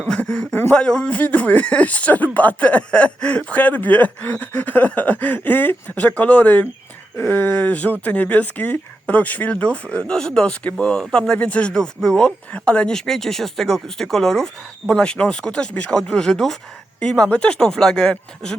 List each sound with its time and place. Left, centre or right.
0.1 s speech: centre
0.5 s speech: left
0.8 s speech: centre
17.0 s speech: centre